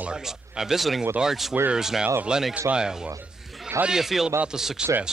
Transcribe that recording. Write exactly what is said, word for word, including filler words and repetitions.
I'm visiting with Art Swears now of Lenox, Iowa. How do you feel about the success?